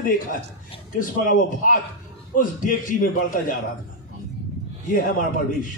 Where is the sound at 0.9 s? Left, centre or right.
Left.